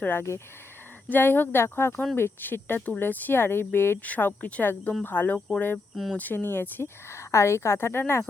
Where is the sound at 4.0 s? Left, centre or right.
Left.